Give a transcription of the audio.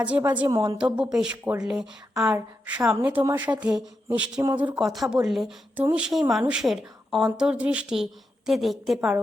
বাজে বাজে মন্তব্য পেশ করলে আর সামনে তোমার সাথে মিষ্টি মধুর কথা বললে তুমি সেই মানুষের অন্তর্দৃষ্টিতে দেখতে পারো।